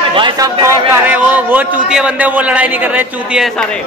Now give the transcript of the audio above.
भाई सब खौफ कर रहे हैं, वो चूतिए बंदे, वो लड़ाई नहीं कर रहे, चूतिए सारे।